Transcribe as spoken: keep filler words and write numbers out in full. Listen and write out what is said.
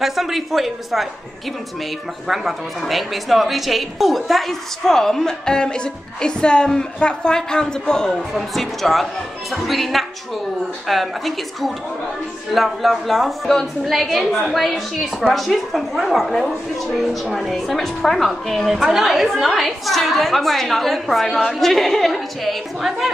Like somebody thought it was like given to me from like a grandmother or something, but it's not, really cheap. Oh, that is from, um, it's a, it's um about five pounds a bottle from Superdrug. It's like a really natural, um, I think it's called Love, Love, Love. Got on some leggings, and where are your shoes from? My shoes are from Primark, and they're all glittery and shiny. So much Primark gear here tonight. I know. It's nice. Students, I'm wearing like all Primark. Students, Cheap. That's what I'm wearing.